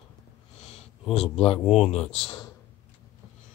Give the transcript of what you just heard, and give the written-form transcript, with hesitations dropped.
Those are black walnuts.